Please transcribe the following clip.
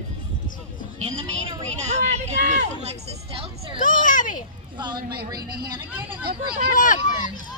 In the main arena, we got Miss Alexis Stelzer. Go, Abby! Followed by Raina Hannigan and then Reagan Kramer.